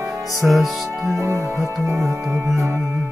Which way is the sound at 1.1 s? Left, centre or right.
Right.